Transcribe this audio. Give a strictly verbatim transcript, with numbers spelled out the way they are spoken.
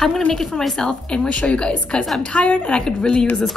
I'm gonna make it for myself and I'm gonna show you guys because I'm tired and I could really use this.